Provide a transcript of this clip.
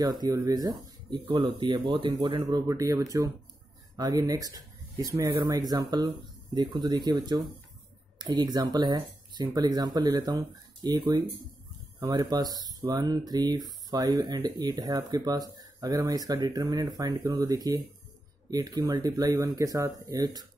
क्या होती है? ऑलवेज इक्वल होती है। बहुत इंपॉर्टेंट प्रॉपर्टी है बच्चों। आगे नेक्स्ट, इसमें अगर मैं एग्जांपल देखूं तो देखिए बच्चों, एक एग्जांपल है, सिंपल एग्जांपल ले लेता हूं। ए कोई हमारे पास 1 3 5 एंड 8 है आपके पास। अगर मैं इसका डिटर्मिनेंट फाइंड करूं तो देखिए 8 की मल्टीप्लाई 1 के साथ 8।